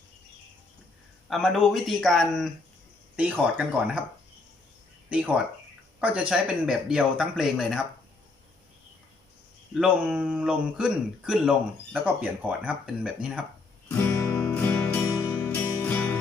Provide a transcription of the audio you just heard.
เอามาดูวิธีการ ตีคอร์ดกันก่อนนะครับ ตีคอร์ดก็จะใช้เป็นแบบเดียวทั้งเพลงเลยนะครับ ลงลงขึ้นขึ้นลงแล้วก็เปลี่ยนคอร์ดนะครับ เป็นแบบนี้นะครับ